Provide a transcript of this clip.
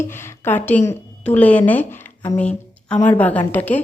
Cutting তুলে এনে আমি আমার বাগানটাকে।